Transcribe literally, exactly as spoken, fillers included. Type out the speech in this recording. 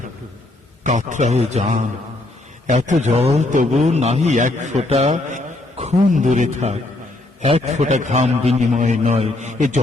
কাতরায় যান, এত জল তবু নাহি এক ফোঁটা, খুন দূরে থাক, এক ফোঁটা ঘাম বিনিময় নয় এ।